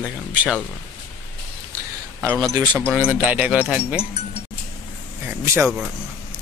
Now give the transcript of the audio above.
দেখেন বিশাল বড়। আর ওনার দুই সম্পূর্ণ কিন্তু ডাই ডাই করা থাকবে। হ্যাঁ, বিশাল বড়।